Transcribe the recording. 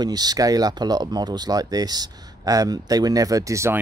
When you scale up a lot of models like this, they were never designed.